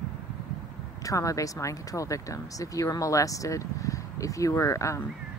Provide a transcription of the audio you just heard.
Trauma-based mind control victims. If you were molested, if you were